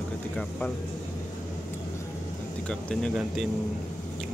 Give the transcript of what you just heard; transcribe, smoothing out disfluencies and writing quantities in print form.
Ganti kapal, nanti kaptennya gantiin.